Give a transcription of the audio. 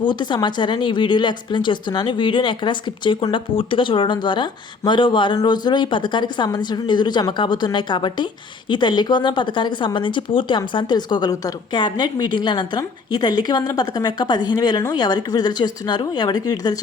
పూర్తి సమాచారాన్ని ఈ వీడియోలో ఎక్స్ప్లెయిన్ చేస్తున్నాను. వీడియోని ఎక్కడా స్కిప్ చేయకుండా పూర్తిగా చూడడం ద్వారా మరో వారం రోజుల్లో ఈ పథకానికి సంబంధించిన నిధులు జమ కాబోతున్నాయి కాబట్టి ఈ తల్లికి వందనం పథకానికి సంబంధించి పూర్తి అంశాన్ని తెలుసుకోగలుగుతారు. కేబినెట్ మీటింగ్ల అనంతరం ఈ తల్లికి వందనం పథకం యొక్క 15,000ను ఎవరికి విడుదల చేస్తున్నారు, ఎవరికి విడుదల